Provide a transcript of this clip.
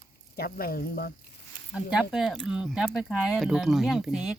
จับไว้มันบ่ อันจับไปขาย ปลาดุกหน่อย เมี่ยงเสก